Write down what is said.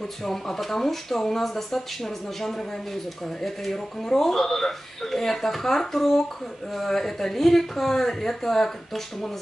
Путем, а потому что у нас достаточно разножанровая музыка. Это и рок-н-ролл, это хард-рок, это лирика, это то, что мы называем.